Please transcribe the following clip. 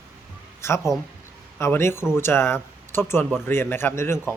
ครับผม วันนี้ครูจะทบทวนบทเรียนนะครับในเรื่องของ